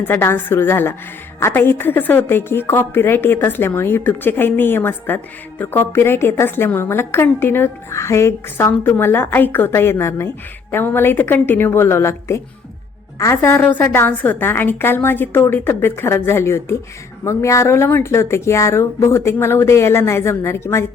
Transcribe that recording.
Dance सुरू झाला. आता इथं कसं होतंय की कॉपीराईट येत असल्यामुळे यूट्यूबचे काही नियम असतात, तर कॉपीराईट येत असल्यामुळे मला कंटिन्यू हे सॉन्ग तुम्हाला ऐकवता येणार नाही, त्यामुळे मला इथं कंटिन्यू बोलावं लागते. आज आरवचा डान्स होता आणि काल माझी थोडी तब्येत खराब झाली होती. मग मी आरवला म्हटलं होतं की आरव, बहुतेक मला उद्या यायला नाही जमणार की माझी.